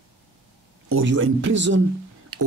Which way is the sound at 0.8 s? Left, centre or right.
Right.